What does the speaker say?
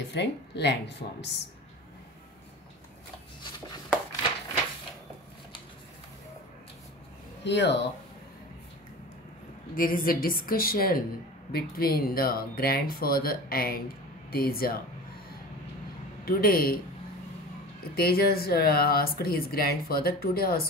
Different landforms. Here there is a discussion between the grandfather and Teja. Today, Teja asked his grandfather, today our